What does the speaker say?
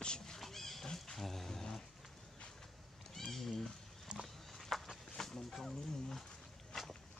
Nongkrong dulu.